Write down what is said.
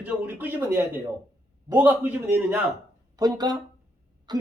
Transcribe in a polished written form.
좀 우리 끄집어내야 돼요. 뭐가 끄집어내느냐? 보니까.